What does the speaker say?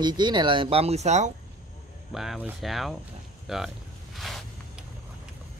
Vị trí này là 36. 36. Rồi.